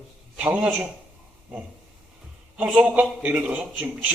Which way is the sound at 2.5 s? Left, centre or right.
Centre.